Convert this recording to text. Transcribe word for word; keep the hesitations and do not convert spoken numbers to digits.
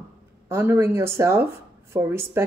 Honoring yourself for respect.